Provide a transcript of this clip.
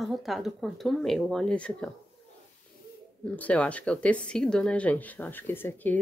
Arrotado quanto o meu, olha isso aqui, ó. Não sei, eu acho que é o tecido, né, gente? Eu acho que esse aqui